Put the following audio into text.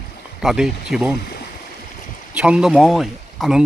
তাদের জীবন ছন্দময় আনন্দ।